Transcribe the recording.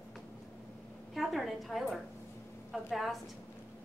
Catherine and Tyler, a vast